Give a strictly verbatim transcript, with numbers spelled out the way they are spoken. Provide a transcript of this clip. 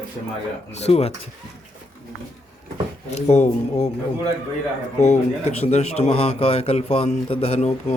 શું વાત છે! ઓમ ઓમ ઓમ ઓમ તીક્ષ્ણદંષ્ટ મહાકાય કલ્પાંત દહનોપમ.